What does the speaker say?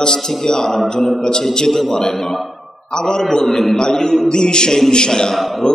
কাছ থেকে আরেকজনের কাছে যেতে পারে না। আবার বললেন,